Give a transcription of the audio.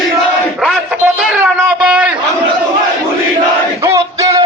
রাজপথের রানা ভাই, দুধ দিলে।